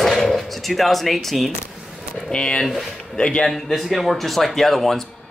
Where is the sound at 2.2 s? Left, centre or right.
Centre.